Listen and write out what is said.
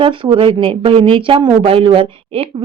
तर सूरजने बहिणीच्या मोबाईलवर एक.